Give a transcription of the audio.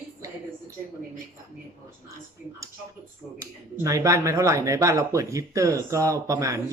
Flavors that generally make up Neapolitan ice cream are chocolate, strawberry, and ในบ้านไม่เท่าไหร่ในบ้านเราเปิดฮีตเตอร์ก็ประมาณ